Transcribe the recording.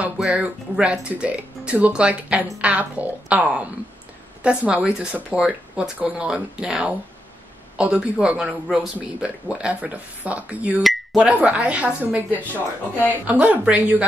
I wear red today to look like an apple. That's my way to support what's going on now. Although people are gonna roast me, but whatever the fuck you. Whatever, I have to make this short, okay? I'm gonna bring you guys.